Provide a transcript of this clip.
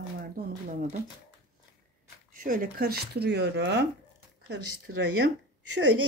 Vardı, onu bulamadım. Şöyle karıştırıyorum. Karıştırayım. Şöyle.